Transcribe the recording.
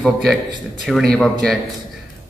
Objects, the tyranny of objects.